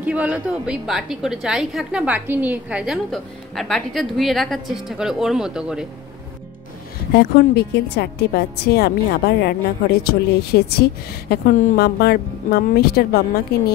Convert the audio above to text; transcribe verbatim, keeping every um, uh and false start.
কি বলো তো, ওই বাটি করে যাই খাক না, বাটি নিয়ে খায় জানো তো, আর বাটিটা ধুয়ে রাখার চেষ্টা করে ওর মতো করে। এখন বিকেল চারটে বাজছে, আমি আবার রান্নাঘরে চলে এসেছি। এখন মাম্মার মাম্মিস্টার বাম্মাকে নিয়ে।